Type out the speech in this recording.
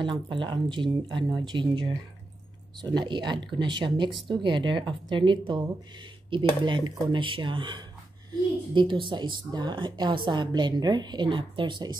Lang pala ang ginger. So, na-i-add ko na siya, mix together. After nito, i-blend ko na siya dito sa isda, sa blender. And after sa